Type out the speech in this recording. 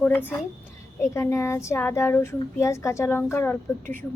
করেছি। এখানে আছে আদা, রসুন, পেঁয়াজ, কাঁচা লঙ্কার অল্প একটু।